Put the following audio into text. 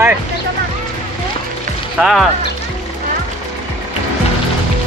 हा.